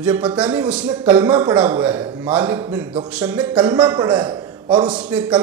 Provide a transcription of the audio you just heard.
मुझे पता नहीं, उसने कलमा पढ़ा हुआ है, मालिक बिन दुख़शन ने कलमा पढ़ा है और उसने।